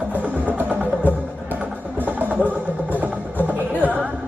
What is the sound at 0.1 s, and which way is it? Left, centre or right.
Vehicle, right.